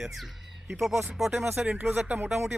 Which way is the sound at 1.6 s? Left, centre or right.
Right.